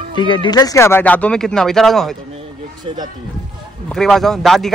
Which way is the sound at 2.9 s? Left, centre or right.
Centre.